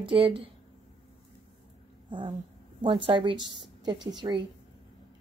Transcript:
Did, once I reached 53.